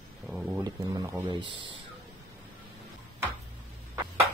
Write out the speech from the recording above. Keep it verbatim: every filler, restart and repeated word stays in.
So, ulit na naman ako guys.